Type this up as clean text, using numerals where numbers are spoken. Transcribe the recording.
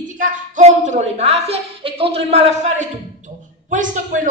Contro le mafie e contro il malaffare tutto. Questo è quello.